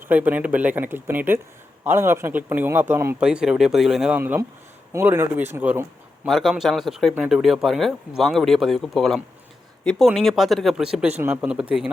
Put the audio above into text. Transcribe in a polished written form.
Subscribe பண்ணிவிட்டு bell ஐக்கானை click பண்ணிவிட்டு ஆளுங்க ஆப்ஷனை கிளிக் பண்ணிக்கோங்க. அப்போ தான் நம்ம பதிவு செய்கிற வீடியோ பதிவுகள் என்ன இருந்தாலும் உங்களோட நோட்டிஃபிகேஷனுக்கு வரும். மறக்காமல் சேனலை சப்ஸ்கிரைப் பண்ணிவிட்டு வீடியோ பாருங்கள். வாங்க வீடியோ பதிவுக்கு போகலாம். இப்போது நீங்கள் பார்த்துருக்க ப்ரெசிபிடேஷன் மேப் வந்து பார்த்தீங்கன்னா.